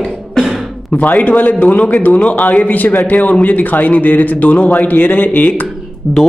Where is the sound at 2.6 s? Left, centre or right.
Left.